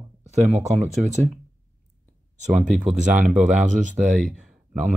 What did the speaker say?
Thermal conductivity. So when people design and build houses, they not only